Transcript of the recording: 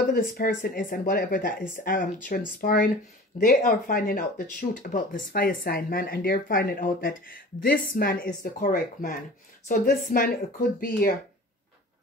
This person is and whatever that is transpiring, they are finding out the truth about this fire sign man, and they're finding out that this man is the correct man. So this man could be